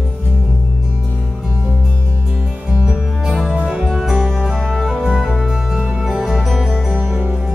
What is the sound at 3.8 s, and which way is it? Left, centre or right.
Music, centre.